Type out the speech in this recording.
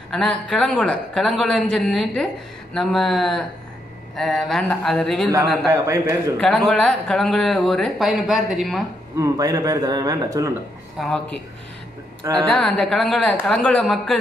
ஆனால் கிளங்கொலைன்னு சொல்லிட்டு நம்ம வேண்டாம், அதை ரிவீல் பண்ண. பையன் பேர் சொல்லு. கிளங்கொலை ஒரு பையன் பேர் தெரியுமா? பையனை பேர் வேண்டாம், சொல்லுண்டா. ஓகே, அதான் அந்த கிளங்கொலை மக்கள்.